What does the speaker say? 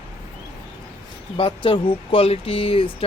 বাচ্চার hook quality.